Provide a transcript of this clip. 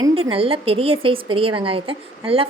2 நல்ல பெரிய சைஸ் பெரிய வெங்காயத்தை நல்லா